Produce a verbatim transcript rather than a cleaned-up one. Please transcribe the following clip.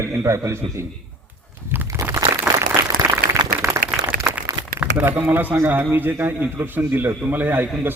In rifle shooting. तर आता मला सांगा, मी जे काय इंट्रोडक्शन दिलं तुम्हाला, हे ऐकून कसं?